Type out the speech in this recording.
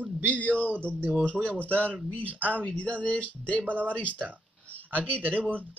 Un vídeo donde os voy a mostrar mis habilidades de malabarista. Aquí tenemos